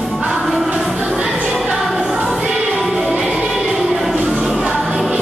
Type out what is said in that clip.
А ми просто зачитались.